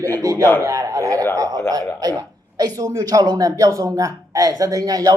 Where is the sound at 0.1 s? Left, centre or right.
Right.